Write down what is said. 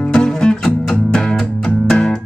(no speech)